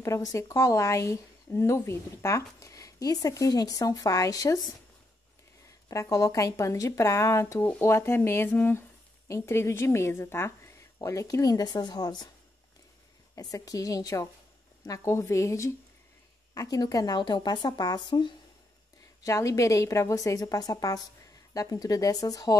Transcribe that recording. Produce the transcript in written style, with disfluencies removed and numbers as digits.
Pra você colar aí no vidro, tá? Isso aqui, gente, são faixas pra colocar em pano de prato ou até mesmo em trilho de mesa, tá? Olha que linda essas rosas. Essa aqui, gente, ó, na cor verde. Aqui no canal tem o passo a passo. Já liberei pra vocês o passo a passo da pintura dessas rosas.